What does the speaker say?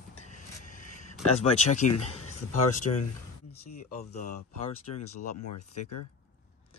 As by checking the power steering, of the power steering is a lot more thicker.